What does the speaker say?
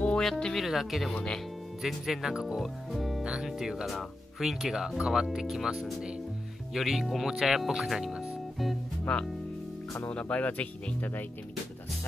こうやって見るだけでもね、全然なんかこう、なんていうかな、雰囲気が変わってきますんで、よりおもちゃ屋っぽくなります。まあ、可能な場合はぜひね、いただいてみてください。